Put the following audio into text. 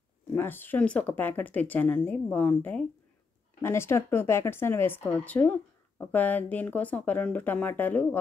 Mushrooms ఒక packet తెచ్చానండి, బాగుంటాయి. మన ఇష్టం 2 ప్యాకెట్స్ అయినా వేసుకోవచ్చు. దీనికోసం ఒక 2 టమాటాలు,